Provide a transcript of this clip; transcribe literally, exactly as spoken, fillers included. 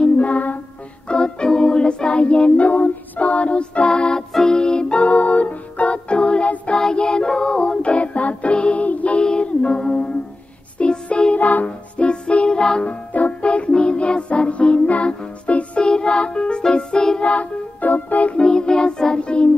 Κοτούλες θα γεννούν, σπόρους θα τσιμπούν, κοτούλες θα γεννούν και θα τριγυρνούν. Στη σειρά, στη σειρά, το παιχνίδι ας αρχινά. Στη σειρά, στη σειρά, το παιχνίδι ας αρχινά.